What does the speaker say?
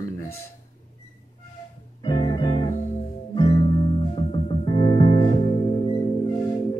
This.